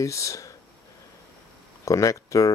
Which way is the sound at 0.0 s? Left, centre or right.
Left.